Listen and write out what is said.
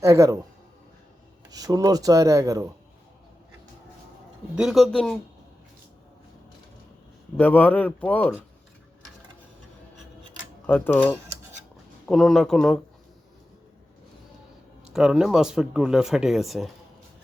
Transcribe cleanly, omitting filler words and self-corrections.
11, 16 4 11। দীর্ঘদিন ব্যবহারের পর হয়তো কোনো না কোনো কারণে মসফেটগুলো ফেটে গেছে।